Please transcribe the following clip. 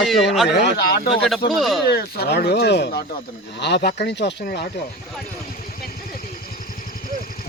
Auto దొక్కేటప్పుడు వాడు ఆ పక్క నుంచి వస్తున్నాడు ఆటో.